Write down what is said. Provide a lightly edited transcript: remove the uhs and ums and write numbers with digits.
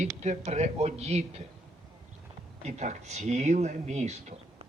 Приодіте. І так ціле місто.